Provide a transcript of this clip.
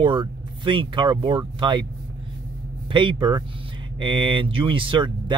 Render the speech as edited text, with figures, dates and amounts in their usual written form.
Thin cardboard type paper, and you insert